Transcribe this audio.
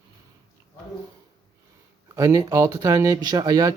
Hani 6 tane bir şey ayar.